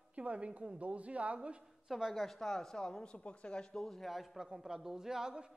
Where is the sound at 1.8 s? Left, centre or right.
Centre.